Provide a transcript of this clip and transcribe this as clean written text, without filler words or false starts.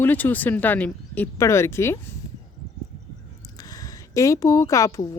పూలు చూసుంటాను ఇప్పటివరకు. ఏ పువ్వు కా పువ్వు.